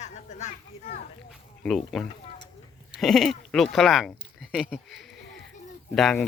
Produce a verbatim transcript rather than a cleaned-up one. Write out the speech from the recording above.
ลูกมัน ลูกฝรั่ง ดัง.